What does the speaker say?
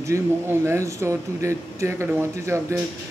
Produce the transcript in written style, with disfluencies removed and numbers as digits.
Dream Online Store today. Take advantage of their.